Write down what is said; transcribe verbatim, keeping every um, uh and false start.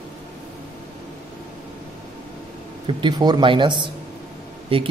Fifty four minus एक।